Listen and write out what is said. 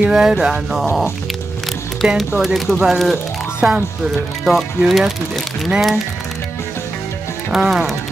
いわゆる店頭で配るサンプルというやつですね。うん。